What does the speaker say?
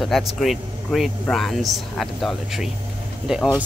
So that's great, great brands at the Dollar Tree. They also